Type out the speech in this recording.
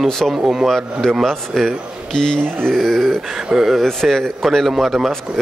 Nous sommes au mois de mars et qui connaît le mois de mars.